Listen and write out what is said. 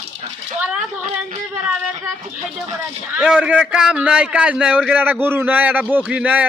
ওরা ধরেন যে বেড়াবের যাচ্ছে ভিডিও করাচ্ছে। এ ওর ঘরে কাম নাই কাজ নাই, ওর ঘরে একটা গরু নাই, একটা বকরি নাই।